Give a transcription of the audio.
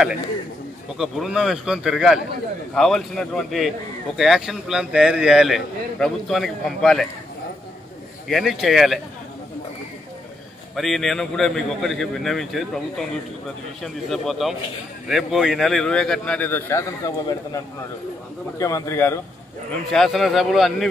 ఒక బృందం వేసుకొని తిరగాలి, కావలసినటువంటి ఒక యాక్షన్ ప్లాన్ తయారు చేయాలి, ప్రభుత్వానికి పంపాలి, ఇవన్నీ చేయాలి. మరి నేను కూడా మీకు ఒక్కటి చెప్పి విన్నవించేది, ప్రభుత్వం దృష్టికి ప్రతి విషయం తీసుకుపోతాం. రేపు ఈ నెల 21 నాడు ఏదో శాసనసభ పెడుతున్నా అంటున్నాడు ముఖ్యమంత్రి గారు. మేము శాసనసభలో అన్ని